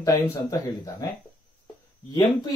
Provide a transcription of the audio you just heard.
Times ಅಂತ ಹೇಳಿದ್ದಾನೆ. MP.